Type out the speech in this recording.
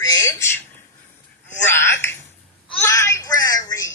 Ridge Rock Library.